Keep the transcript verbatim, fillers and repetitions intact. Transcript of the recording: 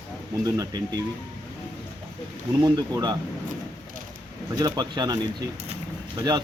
ముందున్న ten TV మున్ముందు కూడా ప్రజల పక్షాన నిలిచి ప్రజా.